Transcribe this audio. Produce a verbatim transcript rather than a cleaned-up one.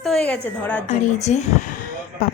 হয়ে গেছে ধরার। আর এই যে।